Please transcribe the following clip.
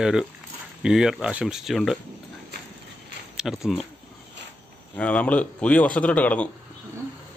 ഒരു new year ആശംസിച്ചുകൊണ്ട് നിർത്തുന്നു. അങ്ങനെ നമ്മൾ പുതിയ വർഷത്തിലോട്ട് കടന്നു.